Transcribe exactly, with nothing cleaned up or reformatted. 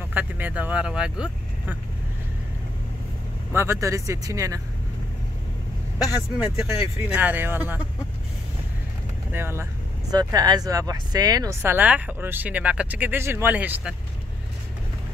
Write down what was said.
مقدمة دوار واقو ما بدو الزيتون أنا. بحث من منطقة عفرين. اري والله اري والله. زوتا از وأبو حسين وصلاح وروشيني ما قد قديش المول هشتن.